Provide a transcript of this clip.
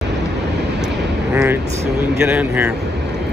All right, so we can get in here.